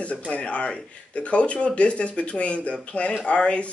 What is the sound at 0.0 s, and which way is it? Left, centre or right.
Speech, left.